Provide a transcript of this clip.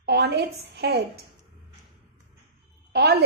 On its head. Olive.